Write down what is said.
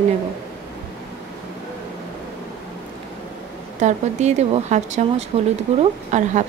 নেব। তারপর দিয়ে দেবো হাফ চামচ হলুদ গুঁড়ো আর হাফ